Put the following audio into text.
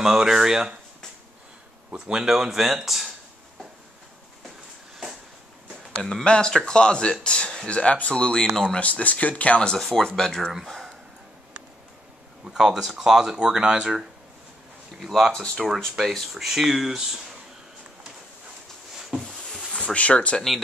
Commode area with window and vent. And the master closet is absolutely enormous. This could count as a fourth bedroom. We call this a closet organizer. Give you lots of storage space for shoes, for shirts that need